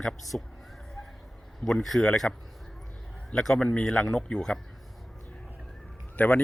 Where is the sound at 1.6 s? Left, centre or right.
Centre.